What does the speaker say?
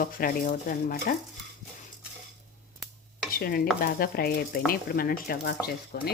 Box ready అవుతుంది అనమాట. చూడండి, బాగా ఫ్రై అయిపోయినాయి. ఇప్పుడు మనం స్టవ్ ఆఫ్ చేసుకొని.